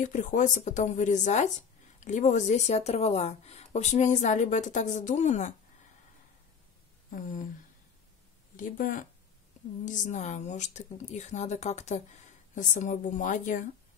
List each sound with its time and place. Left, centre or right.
0.0 s speech: left
7.1 s a sound: left
8.5 s speech: left